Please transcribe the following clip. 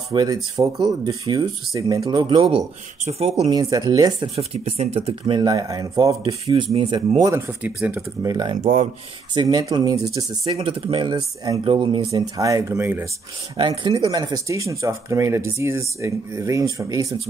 Whether it's focal, diffuse, segmental, or global. So focal means that less than 50% of the glomeruli are involved. Diffuse means that more than 50% of the glomeruli are involved. Segmental means it's just a segment of the glomerulus, and global means the entire glomerulus. And clinical manifestations of glomerular diseases range from asymptomatic